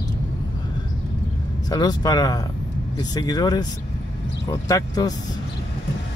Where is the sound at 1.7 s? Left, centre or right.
Centre.